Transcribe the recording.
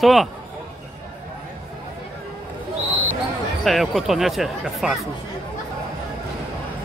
Tô. É, o cotonete é fácil.